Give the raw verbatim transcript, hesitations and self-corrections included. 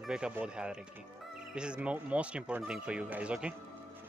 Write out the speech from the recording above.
का बहुत ख्याल रखिए। This is most important thing for you guys, okay.